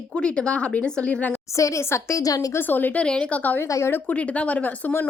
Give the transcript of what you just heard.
கூட்டிட்டு வா அப்படின்னு சொல்லிடுறாங்க. சரி, சக்தி ஜானிக்கும் சொல்லிட்டு ரேணுகாக்காவையும் கையோட கூட்டிட்டு தான் வருவேன். சும்மா.